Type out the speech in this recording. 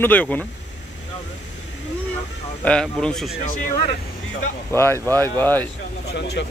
Da yok onun. He, burunsuz. Şey var. Vay vay vay.